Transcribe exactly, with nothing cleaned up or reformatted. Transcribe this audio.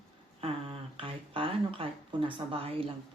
Ah, kahit paano, kahit po nasa bahay lang.